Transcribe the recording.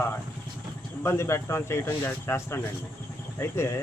ఇబ్బంది పెట్టడం చేయటం చేస్తాడండి. అయితే.